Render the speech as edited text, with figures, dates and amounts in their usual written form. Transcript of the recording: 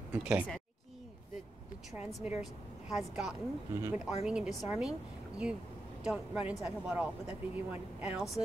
Okay. The transmitter has gotten with arming and disarming, you don't run into that trouble at all with FBV1. And also